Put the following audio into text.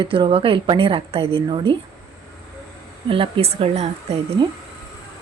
ತಿರುವಾಗ ಇಲ್ಲಿ ಪನ್ನೀರ್ ಹಾಕ್ತಾಯಿದ್ದೀನಿ ನೋಡಿ. ಎಲ್ಲ ಪೀಸ್ಗಳನ್ನ ಹಾಕ್ತಾಯಿದ್ದೀನಿ.